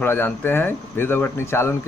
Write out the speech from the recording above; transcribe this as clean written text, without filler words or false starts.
थोड़ा जानते हैं। विद्युत अवघटनी चालन के।